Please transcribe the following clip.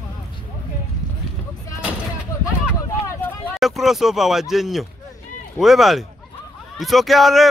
Crossover wajje nnyo. Webale. It's okay, Are.